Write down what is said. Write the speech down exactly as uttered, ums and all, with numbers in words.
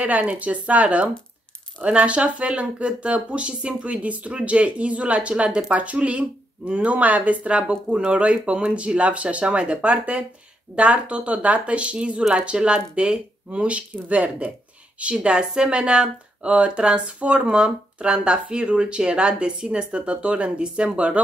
Necesară, în așa fel încât pur și simplu îi distruge izul acela de paciulii, nu mai aveți treabă cu noroi, pământ, jilaf și așa mai departe, dar totodată și izul acela de mușchi verde. Și de asemenea transformă trandafirul ce era de sine stătător în December.